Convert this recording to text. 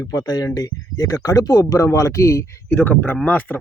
పోతాయండి. ఇక కడుపు ఉబ్బరం వాళ్ళకి ఇది ఒక బ్రహ్మాస్త్రం.